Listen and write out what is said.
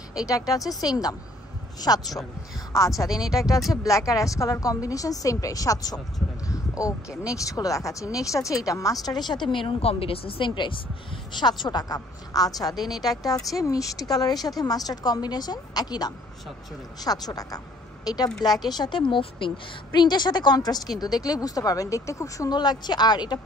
এটা একটা আছে, সেম দাম 700। আচ্ছা, দেন এটা একটা আছে black R ash colour combination, same price 700। ওকে, নেক্সট গুলো দেখাচ্ছি। নেক্সট আছে এটা মাস্টার্ডের সাথে maroon combination, same price 700 টাকা। আচ্ছা, দেন এটা একটা আছে মিষ্টি কালারের সাথে মাস্টার্ড কম্বিনেশন, একই দাম 700 টাকা। এটা ব্ল্যাকের সাথে মুভ পিঙ্ক, প্রিন্টের সাথে কন্ট্রাস্ট কিন্তু দেখলেই বুঝতে পারবেন, দেখতে খুব সুন্দর লাগছে। আর এটা